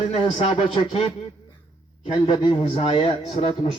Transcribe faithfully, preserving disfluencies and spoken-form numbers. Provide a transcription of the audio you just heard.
Hesaba çekip kendilerini hizaya sırat-ı.